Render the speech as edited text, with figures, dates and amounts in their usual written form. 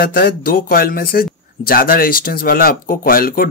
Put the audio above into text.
जाता है दो कॉइल में से ज्यादा रेजिस्टेंस वाला आपको कॉइल को।